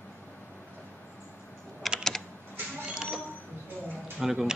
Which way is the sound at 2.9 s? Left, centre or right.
Centre.